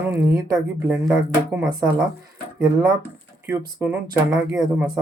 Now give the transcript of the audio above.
ನೀಟಾಗಿ ಬ್ಲೆಂಡ್ ಆಗಬೇಕು ಮಸಾಲ. ಎಲ್ಲ ಕ್ಯೂಬ್ಸ್ಗೂ ಚೆನ್ನಾಗಿ ಅದು ಮಸಾಲ.